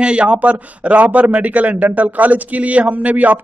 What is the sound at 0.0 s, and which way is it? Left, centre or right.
Speech, right.